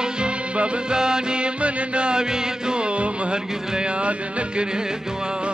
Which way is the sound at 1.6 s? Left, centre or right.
Right.